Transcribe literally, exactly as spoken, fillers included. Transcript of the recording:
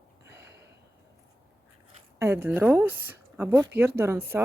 Еден Роуз або П'єр де.